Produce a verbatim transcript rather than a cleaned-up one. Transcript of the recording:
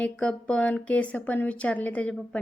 Makeup पण, केस पण विचारले त्याच्या पप्पांनी.